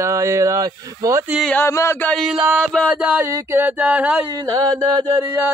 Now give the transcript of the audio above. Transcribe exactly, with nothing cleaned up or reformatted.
पोतिया में गैला बजाई के चढ़ैला नजरिया।